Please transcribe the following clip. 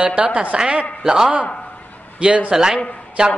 ទៅថាស្អាតល្អ យើងស្រឡាញ់ចង់។